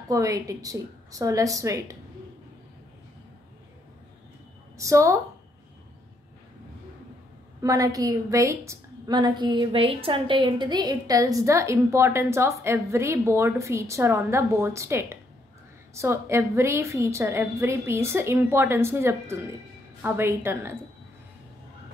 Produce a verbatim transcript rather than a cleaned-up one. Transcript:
తక్కువ వెయిట్ ఇచ్చి, so less wait. So మనకి వెయిట్స్ మనకి వెయిట్స్ అంటే ఏంటిది? It tells the importance of every board feature on the board state. So every feature, every piece ఇంపార్టెన్స్ని చెప్తుంది ఆ వెయిట్ అన్నది.